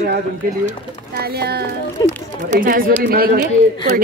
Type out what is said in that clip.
आज उनके लिए। 50 रुपये मिलेंगे।